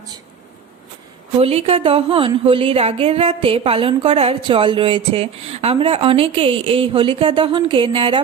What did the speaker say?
হোলিকা দহন হোলির আগের রাতে পালন করার চল রয়েছে। আমরা অনেকেই এই হোলিকা দহনকে ন্যাড়া।